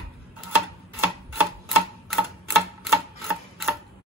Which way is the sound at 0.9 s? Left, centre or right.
Centre.